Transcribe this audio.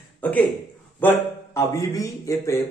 Okay, but अभी भी ये